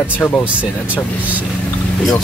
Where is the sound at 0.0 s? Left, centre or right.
Left.